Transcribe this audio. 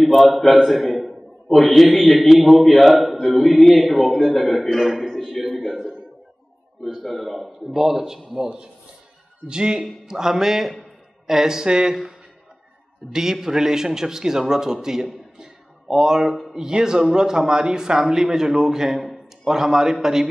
बात कर सकें और ये भी यकीन हो कि यार ज़रूरी नहीं है कि वो अपने तक रखेगा, वो किसी शेयर भी कर सके। तो इसका जरा बहुत अच्छा, बहुत अच्छा। जी, हमें ऐसे डीप रिलेशनशिप्स की ज़रूरत होती है और ये ज़रूरत हमारी फैमिली में जो लोग हैं और हमारे करीबी।